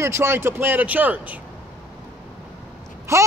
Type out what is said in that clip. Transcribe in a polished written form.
Trying to plant a church. How